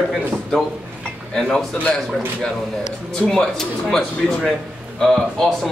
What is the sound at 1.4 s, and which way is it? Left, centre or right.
Speech, centre.